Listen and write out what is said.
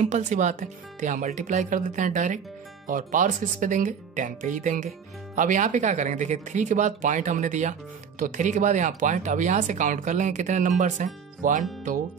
Simple सी बात है। तो यहाँ मल्टीप्लाई कर देते हैं डायरेक्ट, और पावर किस पे देंगे, 10 पे ही देंगे। अब यहाँ पे क्या करेंगे, देखिए 3 के बाद पॉइंट हमने दिया, तो 3 के बाद यहाँ पॉइंट, अब यहाँ से काउंट कर लेंगे कितने नंबर्स हैं, 1 2।